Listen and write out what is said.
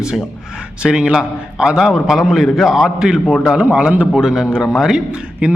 விஷயம். சரிங்களா? அதான் ஒரு பழமொழி இருக்குது, ஆற்றில் போட்டாலும் அளந்து போடுங்கிற மாதிரி. இந்த.